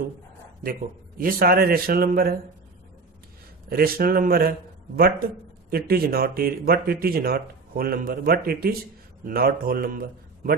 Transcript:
2। देखो ये सारे rational number है, rational number है, but it is not whole number, but it is not whole number, but।